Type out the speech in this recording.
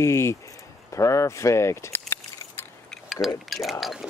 Perfect. Good job.